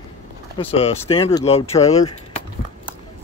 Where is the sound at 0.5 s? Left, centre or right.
Centre.